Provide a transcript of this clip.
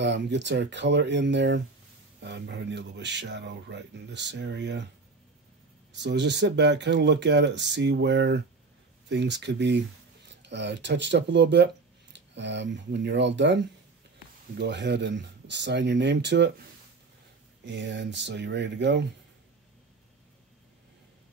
Gets our color in there. I probably need a little bit of shadow right in this area. So just sit back, kind of look at it, see where things could be touched up a little bit. When you're all done, go ahead and sign your name to it. And so you're ready to go.